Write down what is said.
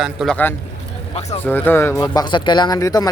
Tulakan. So ito, box out kailangan dito.